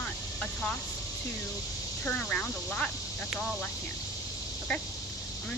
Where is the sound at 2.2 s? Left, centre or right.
Centre.